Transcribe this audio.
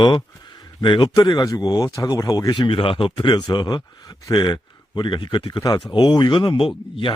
네, 엎드려 가지고 작업을 하고 계십니다. 엎드려서. 네, 머리가 희끗희끗하다. 오, 이거는 뭐, 야.